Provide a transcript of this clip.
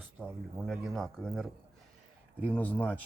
Ставлю, вони однакові, вони рівнозначні.